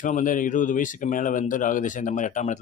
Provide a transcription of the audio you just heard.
வந்து 20 வயசுக்கு மேலே வந்து ராகு திசை இந்த மாதிரி 8ஆம் இடத்துல.